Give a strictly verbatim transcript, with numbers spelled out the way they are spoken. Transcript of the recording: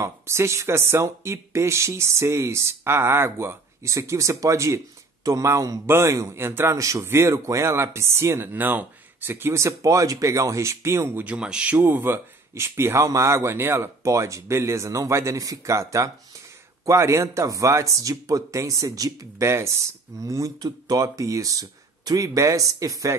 Ó, certificação I P X seis, a água. Isso aqui você pode tomar um banho, entrar no chuveiro com ela, na piscina? Não. Isso aqui você pode pegar um respingo de uma chuva, espirrar uma água nela? Pode, beleza, não vai danificar, tá? quarenta watts de potência Deep Bass, muito top isso. Three Bass Effect.